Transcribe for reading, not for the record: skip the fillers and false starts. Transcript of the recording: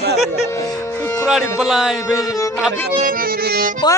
کراڑی بلائیں بھئی۔